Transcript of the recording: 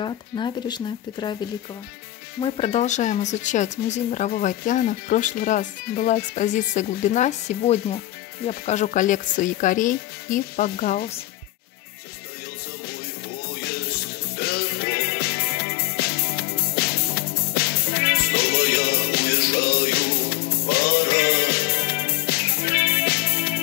Набережная Петра Великого. Мы продолжаем изучать Музей Мирового океана. В прошлый раз была экспозиция «Глубина». Сегодня я покажу коллекцию якорей и пакгаус. Состоялся мой поезд депо. Снова я уезжаю, пора.